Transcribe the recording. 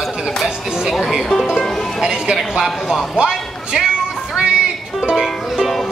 To the bestest singer here. And he's going to clap along. 1, 2, 3.